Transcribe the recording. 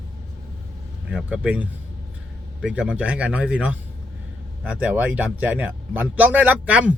นะครับก็เป็นกำลังใจให้กันเนาะพี่เนาะ นะแต่ว่าอีดำแจ๊เนี่ยมันต้องได้รับกรรม